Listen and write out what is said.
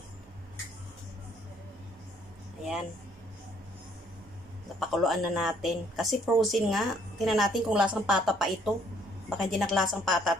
Ayan. Napakuluan na natin. Kasi frozen nga. Tingnan natin kung lasang pata pa ito. Baka hindi na lasang pata.